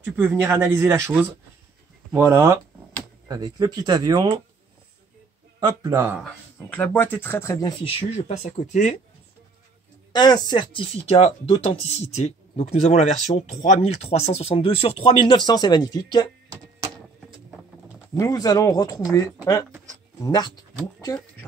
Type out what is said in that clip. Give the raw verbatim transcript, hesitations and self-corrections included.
Tu peux venir analyser la chose. Voilà, avec le petit avion. Hop là. Donc la boîte est très très bien fichue. Je passe à côté. Un certificat d'authenticité. Donc nous avons la version trois mille trois cent soixante-deux sur trois mille neuf cents, c'est magnifique. Nous allons retrouver un artbook.